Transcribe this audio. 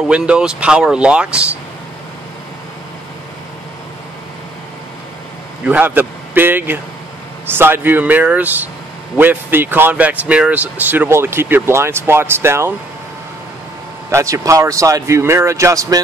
Windows, power locks. You have the big side view mirrors with the convex mirrors suitable to keep your blind spots down. That's your power side view mirror adjustment.